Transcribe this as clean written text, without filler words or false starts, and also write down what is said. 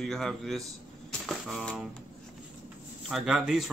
You have this. I got these from